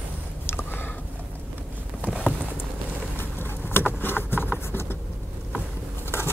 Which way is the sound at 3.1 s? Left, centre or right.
Left.